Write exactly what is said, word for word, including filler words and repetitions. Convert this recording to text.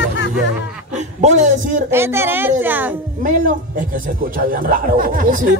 Voy a decir el nombre de Melo. Es que se escucha bien raro. Sí.